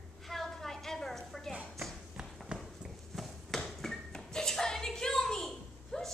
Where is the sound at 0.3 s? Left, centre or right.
Centre.